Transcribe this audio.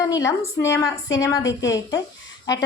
নিলাম cinema cinema দেখতে দেখতে একটা।